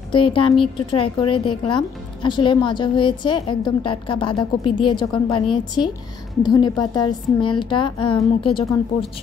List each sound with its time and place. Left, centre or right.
0.1 s a woman's voice: centre